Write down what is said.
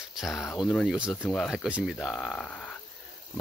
자, 오늘은 이곳에서 등화를 할 것입니다.